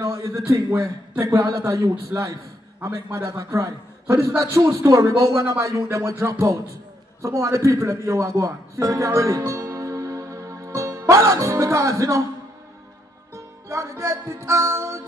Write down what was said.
Know, is the thing where take away a lot of youth's life and make mothers a cry. So this is a true story about one of my youth them will drop out. Some more of the people them here will go on. See if you can relate. Balance, because you know, gotta get it out.